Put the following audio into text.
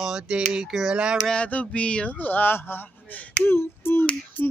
All day, girl, I'd rather be a.